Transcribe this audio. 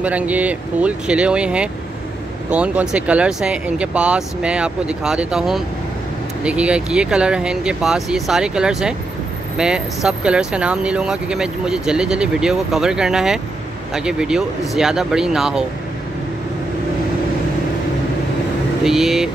बिरंगे फूल खिले हुए हैं। कौन कौन से कलर्स हैं इनके पास मैं आपको दिखा देता हूँ। देखिएगा कि ये कलर है इनके पास, ये सारे कलर्स हैं। मैं सब कलर्स का नाम नहीं लूँगा क्योंकि मुझे जल्दी जल्दी वीडियो को कवर करना है ताकि वीडियो ज़्यादा बड़ी ना हो। तो ये।